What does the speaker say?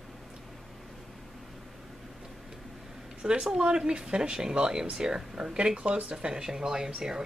So there's a lot of me finishing volumes here, or getting close to finishing volumes here.